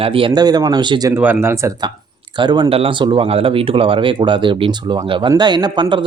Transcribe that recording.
அது எந்த விதமான விஷ ஜந்துவாக இருந்தாலும் சரி தான். கருவண்டெல்லாம் சொல்லுவாங்க, அதெல்லாம் வீட்டுக்குள்ளே வரவே கூடாது அப்படின்னு சொல்லுவாங்க. வந்தால் என்ன பண்ணுறது?